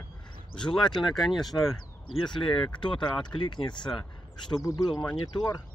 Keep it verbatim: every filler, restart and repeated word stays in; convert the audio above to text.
Желательно, конечно, если кто-то откликнется, чтобы был монитор.